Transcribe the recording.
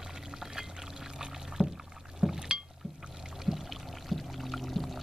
(no speech)